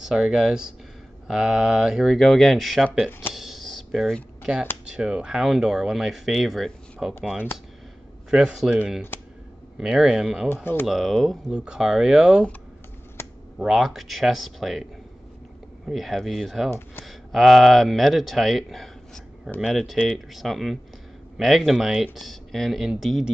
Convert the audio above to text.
Sorry, guys. Here we go again. Shuppet, Sprigatito, Houndour, one of my favorite Pokemons. Drifloon, Miriam, oh hello. Lucario, Rock Chestplate. Be heavy as hell. Meditite, or Meditate or something. Magnemite, and Indeedee.